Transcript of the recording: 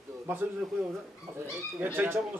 Masa üzerine koy orada. Gel çay içelim.